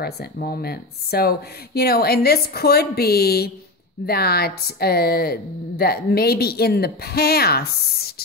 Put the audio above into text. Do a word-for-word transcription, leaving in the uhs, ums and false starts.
Present moment. So, you know, and this could be that, uh, that maybe in the past,